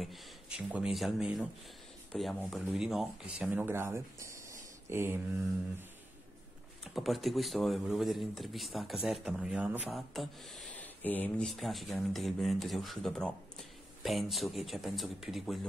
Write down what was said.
5 mesi almeno, speriamo per lui di no, che sia meno grave. E a parte questo, vabbè, volevo vedere l'intervista a Caserta, ma non gliel'hanno fatta. E mi dispiace chiaramente che il Benevento sia uscito, però penso che più di quello.